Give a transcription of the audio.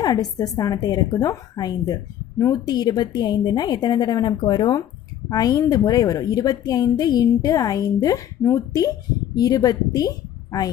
அடுத்த ஸ்தானத்தை இறக்குதோம் 5. 125னா எத்தனை தடவை நமக்கு வரும்? 5 முறை வரும். 25 இன்ட்டு 5 125.